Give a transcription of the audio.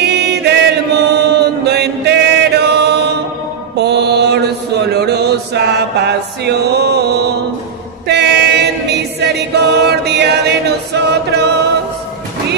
Y del mundo entero, por su dolorosa pasión. Ten misericordia de nosotros.